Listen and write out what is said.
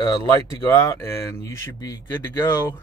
light to go out, and you should be good to go.